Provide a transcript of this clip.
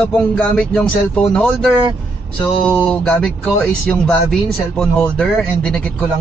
Pong gamit nyong cellphone holder. So, gamit ko is yung Vavin cellphone holder and dinikit ko lang.